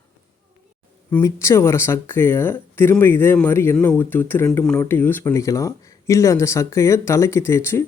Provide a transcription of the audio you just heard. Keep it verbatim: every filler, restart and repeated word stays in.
மிச்சம் வர சக்கையை திரும்ப இதே மாதிரி எண்ணெய் ஊற்றி ஊற்றி ரெண்டு மூணு வாட்டி யூஸ் பண்ணிக்கலாம். இல்லை அந்த சக்கையை தலைக்கு தேய்ச்சி.